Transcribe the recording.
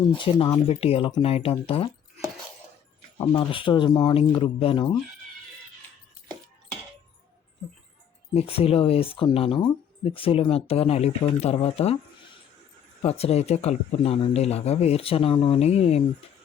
ఉంచి నానబెట్టేయాలి ఒక నైట్ అంతా. మరుసటి రోజు మార్నింగ్ రుబ్బాను, మిక్సీలో వేసుకున్నాను. మిక్సీలో మెత్తగా నలిగిపోయిన తర్వాత పచ్చడి అయితే కలుపుకున్నానండి. ఇలాగా వేరుశనగ నూనె.